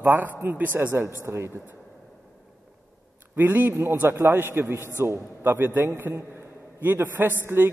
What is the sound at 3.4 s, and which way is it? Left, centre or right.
Speech, right.